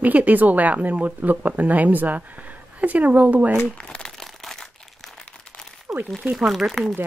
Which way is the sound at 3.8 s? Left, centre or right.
Centre.